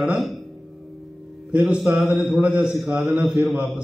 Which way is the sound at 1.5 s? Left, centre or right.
Right.